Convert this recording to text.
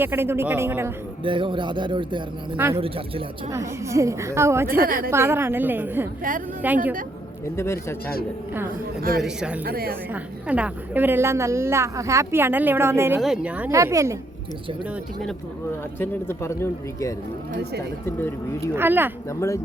കടയും തുണിക്കടയും കൂടെ. അദ്ദേഹം ഒരു ആധാര എഴുത്തുകാരനാണ്, ഞാനൊരു ചർച്ചിലെ അച്ഛനാണ്. ശരി. ഓ, അച്ഛൻ ഫാദറാണല്ലേ? Thank you. എന്റെ പേര് ശശാങ്കൻ. എന്റെ പേര് സ്റ്റാൻലി. ആ, കണ്ടോ, ഇവരെല്ലാം നല്ല ഹാപ്പിയാണല്ലേ ഇവിടെ വന്നതിന്? അതെ, ഞാൻ ഹാപ്പി അല്ലേ? ഇവിടെ വെച്ചിങ്ങനെ അച്ഛന്റെ അടുത്ത് പറഞ്ഞുകൊണ്ടിരിക്കുകയായിരുന്നു, ഈ സ്ഥലത്തിന്റെ ഒരു വീഡിയോ അല്ല. നമ്മൾ.